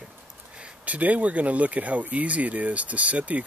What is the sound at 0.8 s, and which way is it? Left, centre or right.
Speech, right.